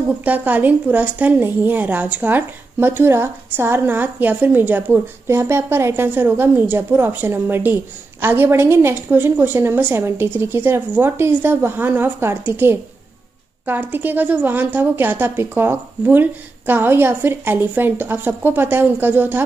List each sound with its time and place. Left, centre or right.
0.2 s a woman's voice: right